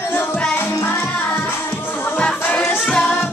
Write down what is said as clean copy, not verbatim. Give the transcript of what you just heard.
Look right in my eyes. My first love.